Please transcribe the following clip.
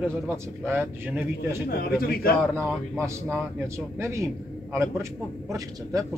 Za 20 let, že nevíte, jestli to bude mlékárna, masna, něco, nevím. Ale proč chcete po